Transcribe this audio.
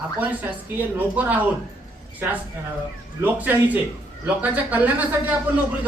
आपण शासकीय नोकर आहोत, लोकशाहीचे, लोकांच्या कल्याणासाठी आपण नोकरी.